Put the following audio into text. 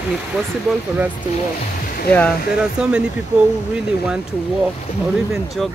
It possible for us to walk. Yeah. There are so many people who really want to walk or even jog.